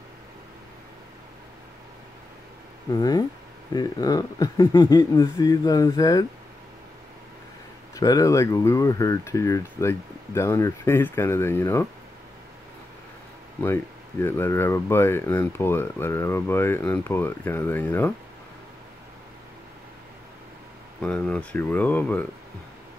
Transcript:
Mm-hmm. Eating the seeds on his head. Try to like lure her to your, like, down your face kind of thing, you know? Like, let her have a bite and then pull it. Let her have a bite and then pull it kind of thing, you know? I don't know if she will, but.